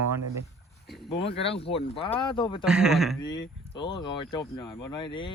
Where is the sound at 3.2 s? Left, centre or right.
Centre.